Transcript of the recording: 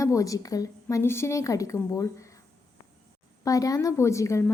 പരാന്നഭോജികൾ മനുഷ്യനെ കടിക്കുമ്പോൾ. പരാന്നഭോജികൾ.